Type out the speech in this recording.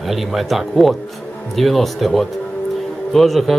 Галимая. Так, вот, 90-й год. Тоже.